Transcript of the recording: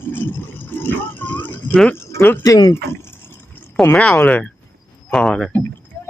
ลึกลึกจริง ผมไม่เอาเลย พอเลย